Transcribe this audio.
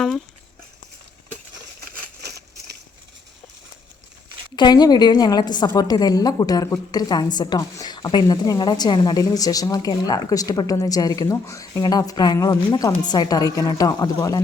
കഴിഞ്ഞ വീഡിയോയിൽ ഞങ്ങളെ സപ്പോർട്ട് ചെയ്ത എല്ലാ കൂട്ടുകാർക്കും ഒത്തിരി thanks കേട്ടോ. അപ്പോൾ ഇന്നത്തെ ഞങ്ങളുടെ ചേനനടിയിലെ വിശേഷങ്ങളൊക്കെ എല്ലാവർക്കും ഇഷ്ടപ്പെട്ടു എന്ന് വിചാരിക്കുന്നു. നിങ്ങളുടെ അഭിപ്രായങ്ങളൊന്ന് കമൻസായിട്ട് അറിയിക്കണം കേട്ടോ. അതുപോലെ.